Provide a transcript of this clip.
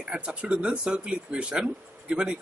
And substitute in the circle equation, given.